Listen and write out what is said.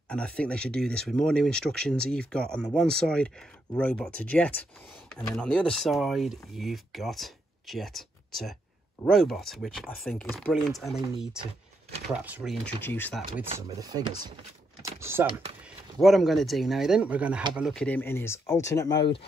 And I think they should do this with more new instructions. You've got on the one side, robot to jet, and then on the other side, you've got jet to robot, which I think is brilliant, and they need to perhaps reintroduce that with some of the figures. So what I'm going to do now then, we're going to have a look at him in his alternate mode.